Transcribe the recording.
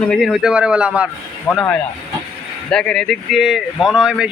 Machine হইতে পারে বলে আমার মনে হয় না। দেখেন এদিক দিয়ে মনে হয়।